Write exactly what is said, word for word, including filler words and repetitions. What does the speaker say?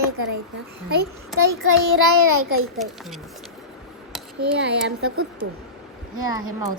नाही करायचं. काही काही काही राय राय काही काही. हे आहे आमचा कुत्तू. हे आहे माऊ.